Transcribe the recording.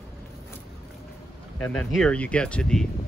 And then here you get to the